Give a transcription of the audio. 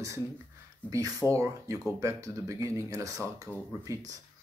Listening before you go back to the beginning and a cycle repeats.